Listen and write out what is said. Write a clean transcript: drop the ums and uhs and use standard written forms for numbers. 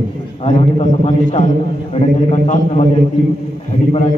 ᱟᱨ ᱱᱤᱛᱚᱜ ᱥᱟᱯᱷᱟᱱ ᱥᱴᱟᱨ ᱱᱚᱰᱮ ᱧᱮᱞ ᱠᱟᱱ 7 ᱱᱚᱢᱵᱚᱨ ᱡᱟᱹᱨᱥᱤ ᱦᱮᱰᱤᱝ ᱵᱟᱲᱟ।